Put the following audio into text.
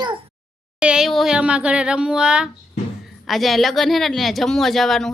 આવ્યો હે અમારા ઘરે રમવા. આજે લગ્ન હે ને એટલે જમવા જવાનું.